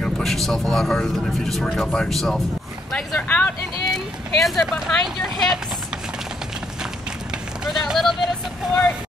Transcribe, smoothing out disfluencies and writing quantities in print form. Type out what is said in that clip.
Going to push yourself a lot harder than if you just work out by yourself. Legs are out and in, hands are behind your hips for that little bit of support.